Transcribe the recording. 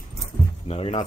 No, you're not.